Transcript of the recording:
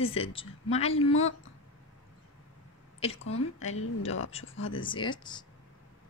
امتزج مع الماء؟ لكم الجواب. شوفوا هذا الزيت.